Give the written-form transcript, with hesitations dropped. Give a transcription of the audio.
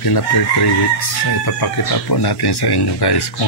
After 3 weeks, ipapakita po natin sa inyo guys kung